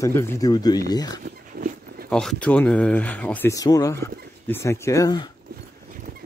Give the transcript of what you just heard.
Fin de vidéo de hier. On retourne en session là. Il est 5 heures.